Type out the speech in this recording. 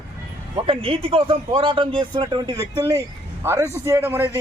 ఒక నీటి కోసం పోరాటం చేస్తున్నటువంటి వ్యక్తుల్ని అరెస్ట్ చేయడం అనేది.